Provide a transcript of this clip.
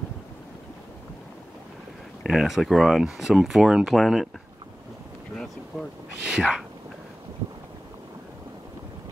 Yeah, it's like we're on some foreign planet. Jurassic Park. Yeah.